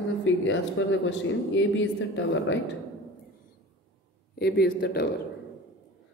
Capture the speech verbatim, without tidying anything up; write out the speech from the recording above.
The figure, as per the question, A B is the tower, right? A B is the tower.